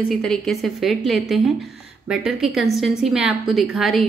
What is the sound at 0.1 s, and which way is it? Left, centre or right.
A woman's voice, centre.